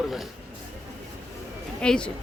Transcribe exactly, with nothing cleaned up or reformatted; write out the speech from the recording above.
এই যে।